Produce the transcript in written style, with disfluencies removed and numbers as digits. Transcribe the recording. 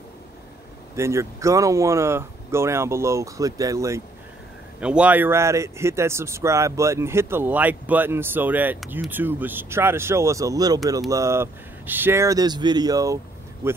Then you're gonna wanna go down below, click that link. And while you're at it, hit that subscribe button, hit the like button so that YouTube is try to show us a little bit of love. Share this video with